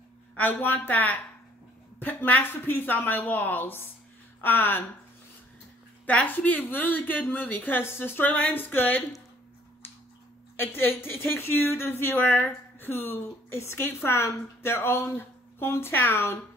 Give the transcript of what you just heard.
I want that masterpiece on my walls. That should be a really good movie because the storyline's good. It takes you, the viewer, who escaped from their own hometown.